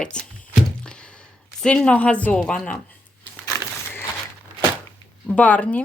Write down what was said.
Сильно газована. Барні.